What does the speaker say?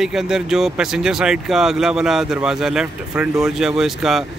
के अंदर जो पैसेंजर साइड का अगला वाला दरवाज़ा, left front door जो है वो इसका।